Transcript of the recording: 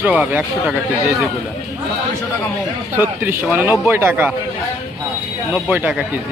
ভাবে 100 টাকা কেজি। এই যেগুলো 3600 মানে 90 টাকা, 90 টাকা কেজি।